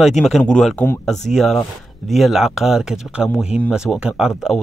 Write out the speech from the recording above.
ديما كنقولوها لكم، الزيارة ديال العقار كتبقى مهمة سواء كان أرض أو.